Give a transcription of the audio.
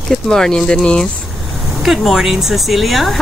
Good morning, Denise. Good morning, Cecilia.